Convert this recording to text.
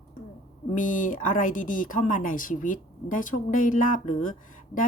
มีอะไรดีๆ เข้ามาในชีวิต ได้โชคได้ลาภหรือได้